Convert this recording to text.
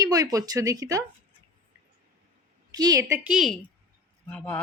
কি বই পড়ছো দেখি তো? কি এটা কি? বাবা।